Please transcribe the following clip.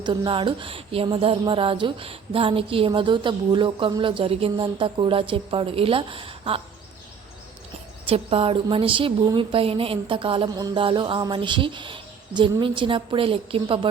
అడుగుతున్నాడు యమధర్మరాజు. దానికి యమదూత భూలోకంలో జరిగిందంతా కూడా చెప్పాడు. ఇలా చెప్పాడు. మనిషి భూమిపైన ఎంతకాలం ఉండాలో ఆ మనిషి జన్మించినప్పుడే లెక్కింపబడుతుంది.